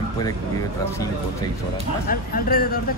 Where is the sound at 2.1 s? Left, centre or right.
Left.